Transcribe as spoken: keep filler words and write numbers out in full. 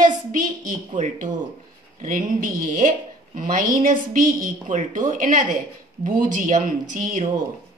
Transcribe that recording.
B equal to ரெண்டு A minus B equal to என்னது? பூஜ்ஜியம், ஜீரோ.